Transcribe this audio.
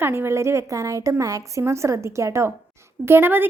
കണിവെള്ളരി വെക്കാനായിട്ട് മാക്സിമം ശ്രദ്ധിക്കുക കേട്ടോ. ഗണപതി.